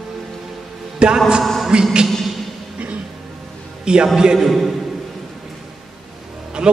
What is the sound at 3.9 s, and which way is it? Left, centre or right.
Speech, right.